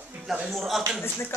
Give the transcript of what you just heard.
Լավ, էլ մոռ արդեն։